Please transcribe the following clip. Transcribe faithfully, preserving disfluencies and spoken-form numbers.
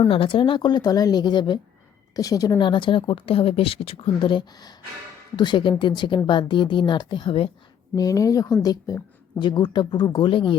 নাড়াচাড়া না করলে তলায় লেগে যাবে, তো সেই জন্য নাড়াচাড়া করতে হবে বেশ কিছুক্ষণ ধরে, দু সেকেন্ড তিন সেকেন্ড বাদ দিয়ে দিয়ে নাড়তে হবে। নেড়ে নেড়ে যখন দেখবে যে গুড়টা পুরো গলে গিয়ে।